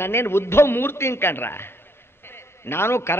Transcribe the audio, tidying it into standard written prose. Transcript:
ನಾನೇನು ಉದ್ಭವ ಮೂರ್ತಿ ಅನ್ಕಂಡ್ರ? ನಾನು.